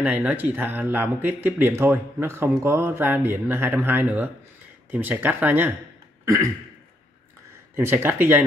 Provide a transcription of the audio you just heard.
Này nó chỉ là một cái tiếp điểm thôi, nó không có ra điện 220 nữa. Thì mình sẽ cắt ra nhá. Thì mình sẽ cắt cái dây.